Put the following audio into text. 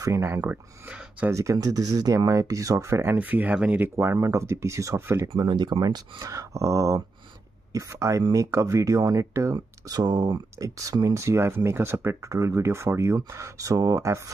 In Android. So as you can see, this is the MIPC software, and if you have any requirement of the PC software, let me know in the comments. If I make a video on it, so it means you have make a separate tutorial video for you. So I've